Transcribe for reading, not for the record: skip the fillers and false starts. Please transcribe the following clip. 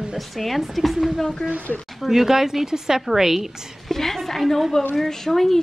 The sand sticks in the Velcro, so it's You guys need to separate. Yes, I know, but we were showing each